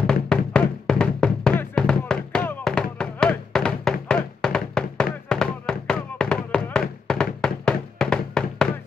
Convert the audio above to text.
Hey. Wij zijn voor de kou op orde, hey. Hey. Wij zijn voor de kou op orde, hey. Wij